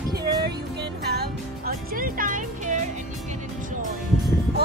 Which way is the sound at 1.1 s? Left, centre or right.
Right.